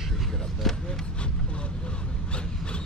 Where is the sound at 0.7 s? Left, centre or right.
Centre.